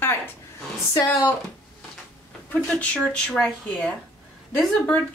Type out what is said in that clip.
Alright, so put the church right here. There's a bird.